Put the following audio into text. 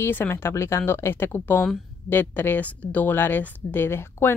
Y se me está aplicando este cupón de $3 de descuento.